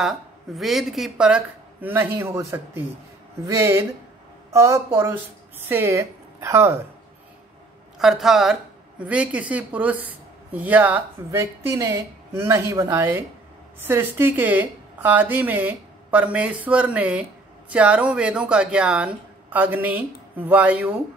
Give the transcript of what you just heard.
वेद की परख नहीं हो सकती। वेद अपौरुषेय है, अर्थात वे किसी पुरुष या व्यक्ति ने नहीं बनाए। सृष्टि के आदि में परमेश्वर ने चारों वेदों का ज्ञान अग्नि, वायु,